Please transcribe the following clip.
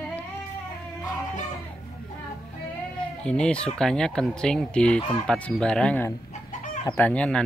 Ini sukanya kencing di tempat sembarangan. Katanya.